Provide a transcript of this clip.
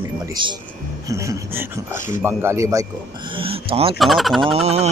Umalis. Ang aking Bengali bike ko. Tong, tong, tong.